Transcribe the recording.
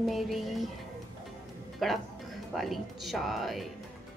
मेरी कड़क वाली चाय।